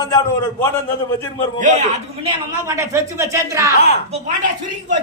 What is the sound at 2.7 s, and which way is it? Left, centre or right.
Speech, centre.